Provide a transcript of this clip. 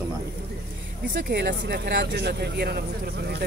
Domani. Visto che la sindaca Raggio è andata via, non ha avuto l'opportunità